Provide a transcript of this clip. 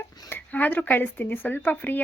ಆದರೂ ಕಳಿಸ್ತೀನಿ ಸ್ವಲ್ಪ ಫ್ರೀ.